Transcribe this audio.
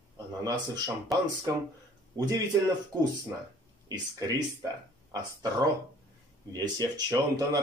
Ананасы в шампанском удивительно вкусно, искристо, остро. Весь я в чем-то.